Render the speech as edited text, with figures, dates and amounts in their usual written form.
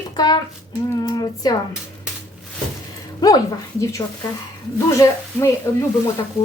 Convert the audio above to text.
Ця мойва, дівчатка. Дуже ми любимо таку.